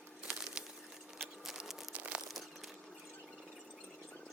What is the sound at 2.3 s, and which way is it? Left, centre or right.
Crumpling, centre.